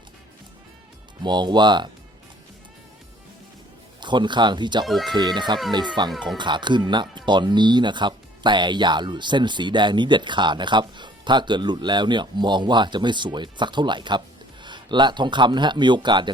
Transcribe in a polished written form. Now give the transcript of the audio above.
มองว่า ค่อนข้างที่จะโอเคนะครับ ในฝั่งของขาขึ้นณตอนนี้นะครับ แต่อย่าหลุดเส้นสีแดงนี้เด็ดขาดนะครับ ถ้าเกิดหลุดแล้วเนี่ยมองว่าจะไม่สวยสักเท่าไหร่ครับ และทองคำนะฮะมีโอกาส